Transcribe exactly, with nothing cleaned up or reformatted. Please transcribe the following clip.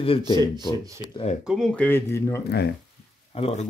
Del tempo. Sì, sì, sì. Eh. Comunque vedi, no, Eh. Allora.